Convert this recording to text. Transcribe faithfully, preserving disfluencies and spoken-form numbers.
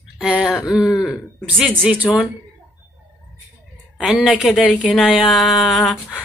آه، بزيت زيتون. عندنا كذلك هنايا.